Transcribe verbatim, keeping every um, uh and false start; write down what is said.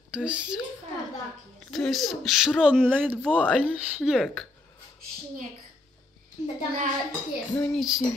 To jest, to jest szron ledwo, a nie śnieg. Śnieg. Na No nic nie.